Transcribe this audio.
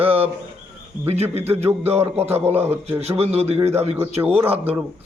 বিজেপিতে যোগ দেওয়ার কথা বলা হচ্ছে, শুভেন্দু অধিকারী দাবি করছে ওর হাত ধরব।